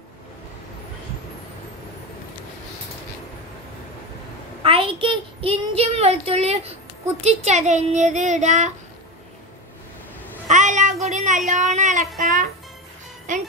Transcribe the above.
അതിക്ക് ഇഞ്ചിയും വെളുത്തുള്ളിയും കുത്തിച്ചതഞ്ഞത് ഇടുക. അതെല്ലാം കൂടി നല്ലോണം ഇളക്കുക.